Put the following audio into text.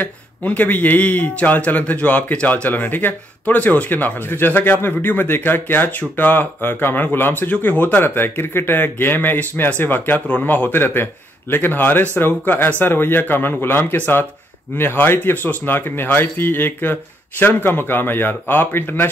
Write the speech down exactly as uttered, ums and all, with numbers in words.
उनके भी यही चाल चलन थे जो आपके चाल चलन है, ठीक है, थोड़े से होश के नाखून। तो जैसा कि आपने वीडियो में देखा, कैच छूटा कामरान गुलाम से, जो कि होता रहता है, क्रिकेट है, गेम है, इसमें ऐसे वाकयात रोनमा होते रहते हैं। लेकिन हारिस रऊफ का ऐसा रवैया कामरान गुलाम के साथ निहायत ही अफसोसनाक, निहायत ही एक शर्म का मकाम है यार। आप इंटरनेशनल।